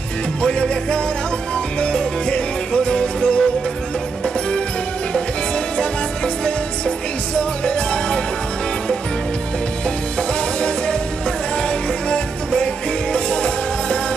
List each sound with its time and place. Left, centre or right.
0.4 s music: left
5.8 s music: left
12.1 s music: left